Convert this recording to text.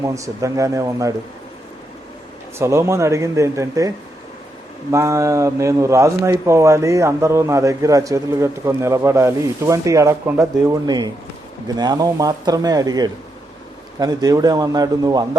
సిద్ధంగానే ఉన్నాడు. సొలొమోను అడిగింది ఏంటంటే, నేను రాజునైపోవాలి, అందరూ నా దగ్గర చేతులు కట్టుకొని నిలబడాలి, ఇటువంటి అడగకుండా దేవుణ్ణి జ్ఞానం మాత్రమే అడిగాడు. కానీ దేవుడేమన్నాడు, నువ్వు.